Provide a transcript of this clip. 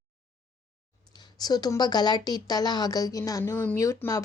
So ತುಂಬ ಗಲಾಟೆ ಇತ್ತಲ್ಲ, ಹಾಗಾಗಿ ನಾನು ಮ್ಯೂಟ್.